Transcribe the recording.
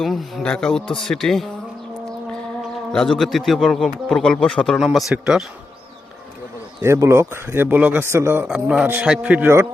ঢাকা উত্তর সিটি, রাজউকের তৃতীয় প্রকল্প, 17 নম্বর সেক্টর, এ ব্লক। এ ব্লক আসছিল আপনার 60 ফিট রোড।